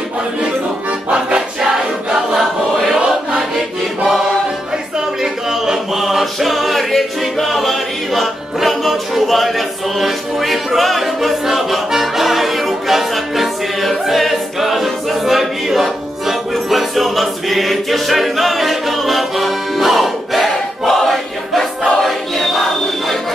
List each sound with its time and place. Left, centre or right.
1.6 s choir: right
5.2 s a sound: centre
5.9 s music: centre
16.5 s choir: centre